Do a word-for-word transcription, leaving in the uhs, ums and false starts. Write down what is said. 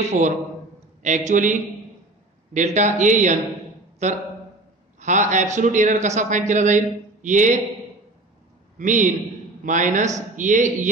Four actually delta A N. तर हा absolute error कसा फाइंड केला जाईल? A mean minus A.